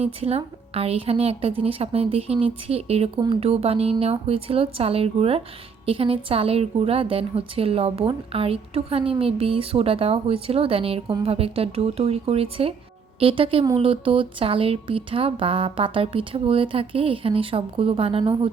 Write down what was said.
নিচ্ছিলাম। আর এখানে একটা জিনিস আপনাদের দেখিয়ে নিচ্ছি, এরকম ডো বানিয়ে নেওয়া হয়েছিল চালের গুঁড়ার। এখানে চালের গুঁড়া, দেন হচ্ছে লবণ আর একটুখানি মেবি সোডা দেওয়া হয়েছিল। দেন এরকমভাবে একটা ডো তৈরি করেছে। এটাকে মূলত চালের পিঠা বা পাতার পিঠা বলে থাকে। এখানে সবগুলো বানানো।